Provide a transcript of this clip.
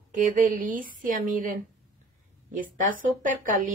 Qué delicia, miren. Y está súper caliente.